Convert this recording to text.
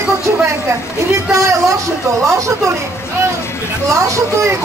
Го човека? Или то е лошото? Лошото ли? Лошото е.